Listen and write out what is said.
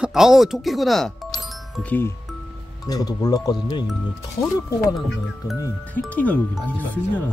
아우, 토끼구나. 여기 네. 저도 몰랐거든요. 이게 왜 털을 뽑아놨나 했더니 새끼가 여기 이렇게 숨겨놨.